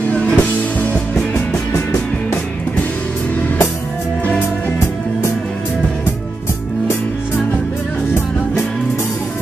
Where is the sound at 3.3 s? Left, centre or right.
Left.